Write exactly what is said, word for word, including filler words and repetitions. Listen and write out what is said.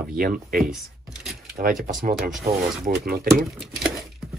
Авьен Ace. Давайте посмотрим, что у вас будет внутри.